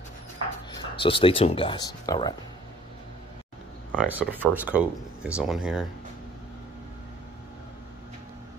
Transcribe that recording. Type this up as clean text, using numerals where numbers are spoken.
So stay tuned, guys. All right. All right, so the first coat is on here.